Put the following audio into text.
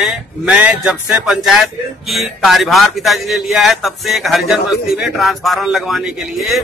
मैं जब से पंचायत की कार्यभार पिताजी ने लिया है तब से एक हरिजन बस्ती में ट्रांसफार्मर लगवाने के लिए।